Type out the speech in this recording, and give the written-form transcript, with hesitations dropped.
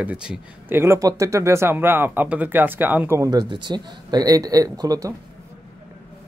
দিচ্ছি। তো এগুলো প্রত্যেকটা ড্রেস আমরা আপনাদেরকে আজকে আনকমন ড্রেস দিচ্ছি। এই খোলো তো।